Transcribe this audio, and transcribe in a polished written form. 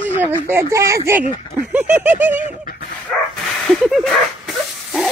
Relationship is fantastic.